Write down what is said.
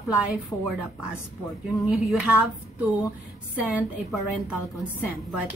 Apply for the passport. You have to send a parental consent. But